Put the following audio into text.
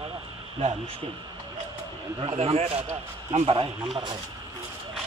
لا مشكلة. هذا غير هذا. Number، اي number غير.